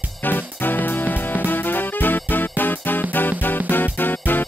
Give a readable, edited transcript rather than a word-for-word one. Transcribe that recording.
(no speech)